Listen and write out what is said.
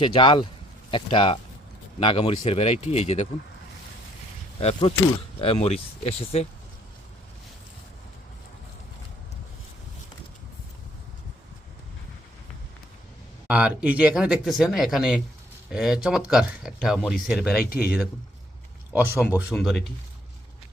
জাল একটা নাগামরিচের ভ্যারাইটি, এই যে দেখুন প্রচুর মরিচ এসেছে। আর এই যে এখানে দেখতেছেন, এখানে চমৎকার একটা মরিচের ভ্যারাইটি, এই যে দেখুন অসম্ভব সুন্দর এটি।